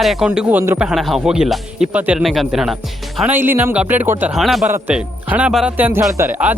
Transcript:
ಅಕೌಂಟಿಗೂ 1 ರೂಪಾಯಿ ಹಣ ಹೋಗಿಲ್ಲ. 22ನೇ ಕಂತಿನ ಹಣ ಇಲ್ಲಿ ನಮ್ಗೆ ಅಪ್ಡೇಟ್ ಕೊಡ್ತಾರೆ, ಹಣ ಬರುತ್ತೆ, ಹಣ ಬರುತ್ತೆ ಅಂತ ಹೇಳ್ತಾರೆ.